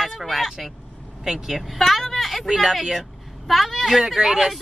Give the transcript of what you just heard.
Guys for watching. Thank you. Follow me on Instagram. We love you. Follow me on You're the greatest.